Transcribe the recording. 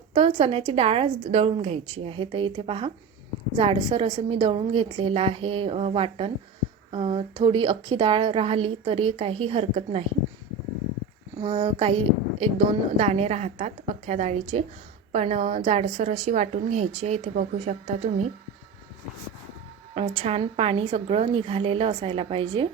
तर चण्याची डाळच दळून घ्यायची आहे. तर इथे पहा, जाडसर असं मी दळून घेतलेलं आहे वाटण. थोडी अख्खी डाळ राहिली तरी काही हरकत नाही, काही एक दोन दाणे राहतात अख्ख्या डाळीचे, पण जाडसर अशी वाटून घ्यायची आहे. इथे बघू शकता तुम्ही, छान पाणी सगळं निघालेलं असायला पाहिजे.